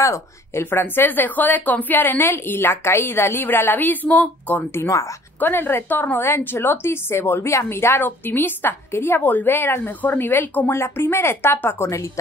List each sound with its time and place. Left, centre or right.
0.0 s speech: left
4.8 s speech: left
5.4 s a woman's voice: left